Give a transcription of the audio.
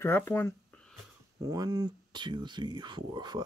Drop one. 1, 2, 3, 4, 5.